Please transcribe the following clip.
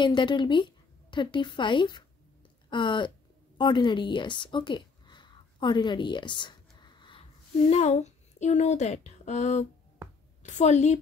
And that will be 35 ordinary years. Okay, ordinary years. Now you know that for leap